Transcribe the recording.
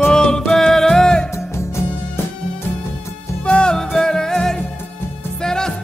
Volveré, volveré, serás.